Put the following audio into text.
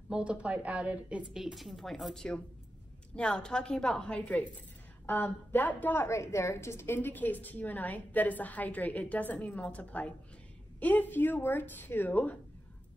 Multiplied, added, it's 18.02. Now, talking about hydrates, that dot right there just indicates to you and I that it's a hydrate. It doesn't mean multiply. If you were to